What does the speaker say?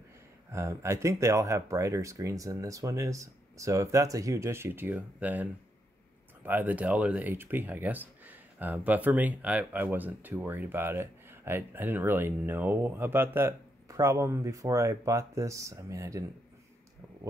I think they all have brighter screens than this one is. So if that's a huge issue to you, then buy the Dell or the HP, I guess. But for me, I wasn't too worried about it. I didn't really know about that problem before I bought this. I mean, I didn't.